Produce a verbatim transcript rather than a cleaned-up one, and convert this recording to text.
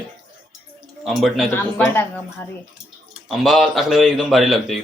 आंबट नाही तर आंबा टाका, भारी. आंबा टाकल्यावर एकदम भारी लागते.